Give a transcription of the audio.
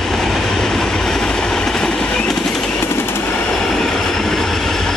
(no speech)